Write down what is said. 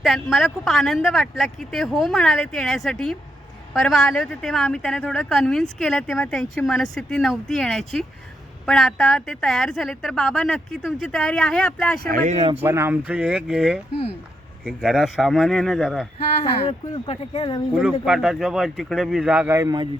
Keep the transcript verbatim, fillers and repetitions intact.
त्या मला खूप आनंद वाटला की ते हो म्हणाले ते येण्यासाठी. परवा आले होते तेव्हा आम्ही त्यांना थोडं कन्व्हिन्स केलं, तेव्हा त्यांची मनस्थिती नव्हती येण्याची, पण आता ते तयार झाले. तर बाबा, नक्की तुमची तयारी आहे आपल्या आश्रमात यायची? आहे ना, पण आमचं एक आहे हम्म. हे घरात सामान आहे ना जरा. हा हा कुलूप काटा केला मी. कुलूप काटाच्या बा तिकडे बी जागा आहे माझी.